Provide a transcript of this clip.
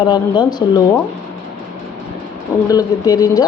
தான் சொல்லுவோம். உங்களுக்கு தெரிஞ்சால்.